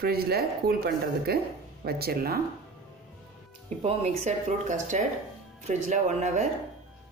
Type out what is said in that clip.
ஃப்ரிட்ஜில் கூல் பண்ணுறதுக்கு வச்சிடலாம். இப்போது mixed fruit custard ஃப்ரிட்ஜில் 1 hour.